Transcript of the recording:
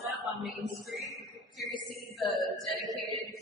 On Main Street to receive the dedicated.